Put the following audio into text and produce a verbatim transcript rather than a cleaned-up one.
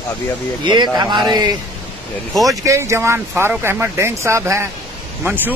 अभी अभी एक ये हमारे फौज के ही जवान फारूक अहमद डेंग साहब हैं, मंशूर।